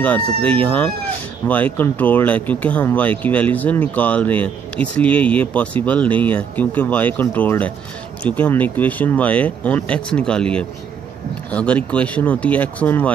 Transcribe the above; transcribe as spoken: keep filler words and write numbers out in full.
कर सकते। यहाँ y controlled है क्योंकि हम y की वैल्यूज निकाल रहे हैं, इसलिए ये पॉसिबल नहीं है क्योंकि y controlled है, क्योंकि हमने equation y on x निकाली है। अगर इक्वेशन होती है x on y।